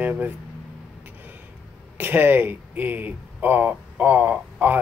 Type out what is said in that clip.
Name is Kerri.